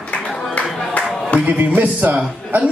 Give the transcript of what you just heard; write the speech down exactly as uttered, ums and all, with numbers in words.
We give you Mister and